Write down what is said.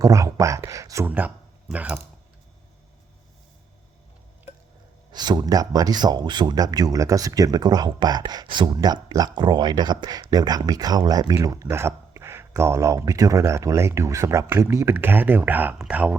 กราคม68 0ดับนะครับ 0ดับมาที่ 2 0ดับอยู่แล้วก็ 17 มกราคม68 0ดับหลักร้อยนะครับ แนวทางมีเข้าและมีหลุดนะครับ ก็ลองพิจารณาตัวเลขดูสำหรับคลิปนี้เป็นแค่แนวทางเท่า